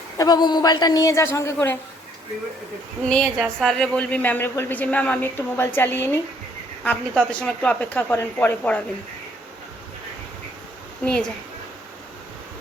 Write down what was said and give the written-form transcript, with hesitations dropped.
এ বাবু, মোবাইলটা নিয়ে যা সঙ্গে করে নিয়ে যা। স্যাররে বলবি, ম্যামরে বলবি যে ম্যাম, আমি একটু মোবাইল চালিয়ে নিই, আপনি তত সময় একটু অপেক্ষা করেন, পরে পড়াবেন। নিয়ে যা।